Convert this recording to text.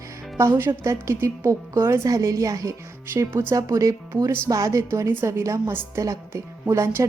पाहू शकतात किती पोकळ झालेली आहे. शेपूचा पुरेपूर स्वाद येतो आणि चवीला मस्त लागते. मुलांच्या.